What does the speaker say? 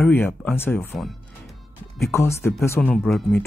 Hurry up, answer your phone. Because the person who brought me